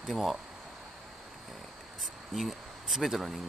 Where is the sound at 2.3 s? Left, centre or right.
Centre.